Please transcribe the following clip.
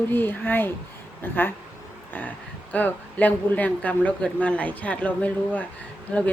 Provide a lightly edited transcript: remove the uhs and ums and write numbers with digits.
ที่ให้นะคะ ก็แรงบุญแรงกรรมเราเกิดมาหลายชาติเราไม่รู้ว่าเราเวียน